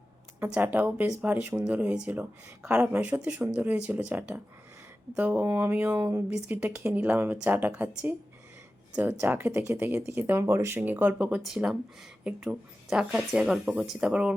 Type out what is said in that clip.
আর চাটাও বেশ ভারী সুন্দর হয়েছিল, খারাপ নয়, সত্যি সুন্দর হয়েছিল চাটা। তো আমিও বিস্কিটটা খেয়ে নিলাম, এবার চাটা খাচ্ছি। তো চা খেতে খেতে খেতে খেতে আমার বরের সঙ্গে গল্প করছিলাম, একটু চা খাচ্ছি আর গল্প করছি। তারপর ওর।